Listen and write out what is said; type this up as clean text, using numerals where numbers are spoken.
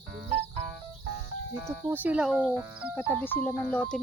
Dito po sila, oh. Katabi sila ng lote.